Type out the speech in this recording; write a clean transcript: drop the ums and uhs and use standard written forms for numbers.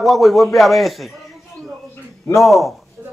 Guagua y vuelve a veces. No.